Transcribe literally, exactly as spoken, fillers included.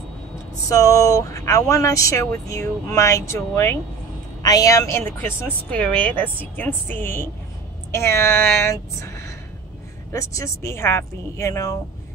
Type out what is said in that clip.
So I wanna share with you my joy. I am in the Christmas spirit, as you can see, and let's just be happy, you know.